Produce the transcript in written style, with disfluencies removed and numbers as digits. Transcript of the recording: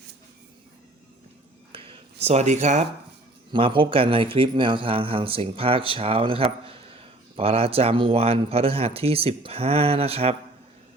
สวัสดีครับ มาพบกันในคลิปแนวทางฮั่งเส็งภาคเช้านะครับ ประจำวันพฤหัสที่ 15 นะครับ